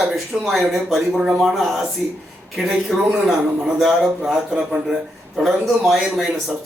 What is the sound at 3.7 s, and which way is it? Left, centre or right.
Speech, centre.